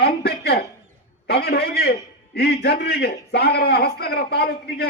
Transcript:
ಹಂತಕ್ಕೆ ತಗೊಂಡು ಹೋಗಿ ಈ ಜನರಿಗೆ ಸಾಗರ ಹೊಸನಗರ ತಾಲೂಕಿಗೆ.